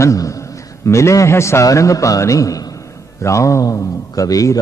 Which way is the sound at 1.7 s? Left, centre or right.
Left.